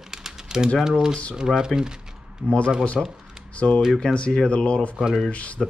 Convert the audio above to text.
So in general, wrapping मजाको छ। So you can see here the lot of colors, the.